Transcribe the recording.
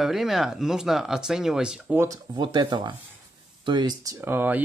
Время нужно оценивать от вот этого. То есть,